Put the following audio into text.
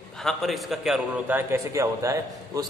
वहाँ पर इसका क्या रोल होता है, कैसे क्या होता है, उस।